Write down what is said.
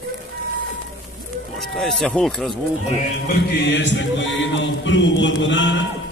Šta je se Hulk razvuku? Ovo je Brki jeste koji je imao prvu borbu dana.